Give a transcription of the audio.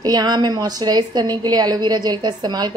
तो यहाँ मैं मॉइस्चराइज करने के लिए aloe vera gel का इस्तेमाल।